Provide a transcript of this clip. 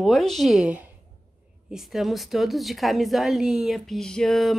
Hoje estamos todos de camisolinha, pijama.